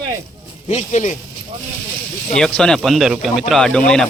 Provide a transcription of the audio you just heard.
20 કિલી. 115 રૂપિયા મિત્રો આ ડુંગળીના.